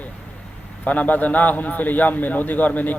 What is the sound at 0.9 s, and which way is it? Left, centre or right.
A man's voice, left.